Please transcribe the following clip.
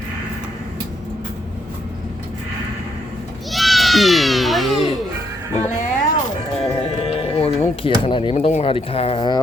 มาแล้ว โอ้โหต้องเขี่ยขนาดนี้มันต้องมาดิครับ